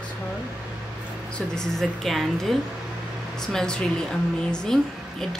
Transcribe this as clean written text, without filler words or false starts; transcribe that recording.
So this is a candle. Smells really amazing. It